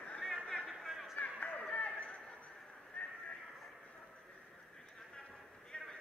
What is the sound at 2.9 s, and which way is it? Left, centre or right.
Horse, left.